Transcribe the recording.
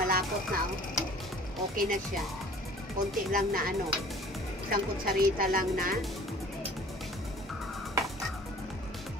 Malapot na oh. Okay na siya. Konti lang na ano. Isang kutsarita lang na.